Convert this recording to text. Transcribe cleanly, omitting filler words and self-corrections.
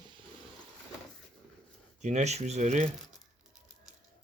Güneş vizörü.